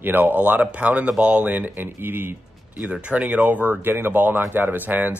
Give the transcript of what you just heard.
You know, a lot of pounding the ball in and Edey either turning it over, getting the ball knocked out of his hands.